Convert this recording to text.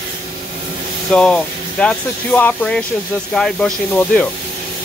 So that's the two operations this guide bushing will do.